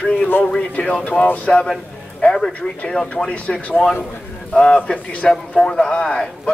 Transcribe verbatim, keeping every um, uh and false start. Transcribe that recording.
Three, low retail twelve seven, average retail twenty-six one, uh, fifty-seven four the high. But